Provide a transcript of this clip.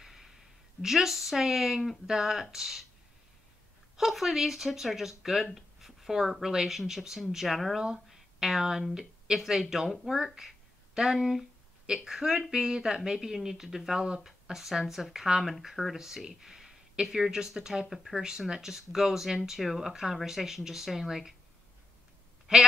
Just saying that hopefully these tips are just good for relationships in general, and if they don't work, then it could be that maybe you need to develop a sense of common courtesy. If you're just the type of person that just goes into a conversation just saying like, hey,